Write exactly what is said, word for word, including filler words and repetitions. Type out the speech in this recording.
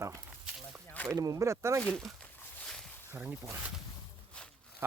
അപ്പോൾ അതിന് മുമ്പിൽ എത്തണമെങ്കിൽ ഇറങ്ങിപ്പോകണം.